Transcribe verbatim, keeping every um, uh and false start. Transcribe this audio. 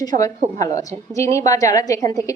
সবাই খুব ভালো আছেন। যিনি বা যারা যেখান থেকে।